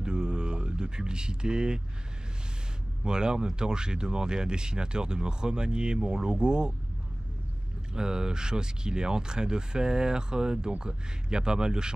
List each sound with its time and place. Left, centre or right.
0.0 s a sound: right
3.0 s speech: centre
7.9 s speech: centre